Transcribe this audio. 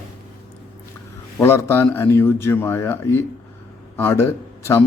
വളർത്താൻ അനുയോജ്യമായ ഈ ആട്.